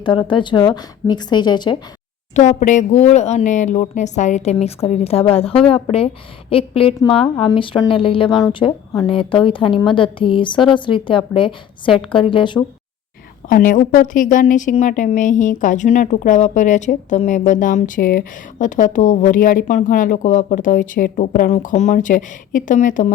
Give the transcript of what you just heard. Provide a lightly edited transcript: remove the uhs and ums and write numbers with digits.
તરત જ મિક્સ થઈ જાય છે. તો આપણે ગોળ અને લોટને સારી રીતે મિક્સ કરી લીધા બાદ હવે આપણે એક પ્લેટમાં આ મિશ્રણને લઈ લેવાનું છે અને તવીથાની મદદથી સરસ રીતે આપણે સેટ કરી લેશું. અને ઉપરથી ગાર્નિશિંગ માટે મેં અહીં કાજુના ટુકડા વાપર્યા છે. તમે બદામ છે અથવા તો વરિયાળી પણ ઘણા લોકો વાપરતા હોય છે, ટોપરાનું ખમણ છે, એ તમે તમારા.